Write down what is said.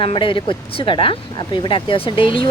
നമ്മുടെ ഒരു കൊച്ചു കട. അപ്പോൾ ഇവിടെ അത്യാവശ്യം ഡെയിലി.